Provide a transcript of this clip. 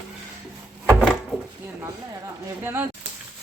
இது நல்ல இடம். எப்படியா இருந்தாலும்.